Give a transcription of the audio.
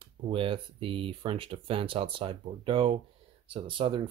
with the French defense outside Bordeaux. So the southern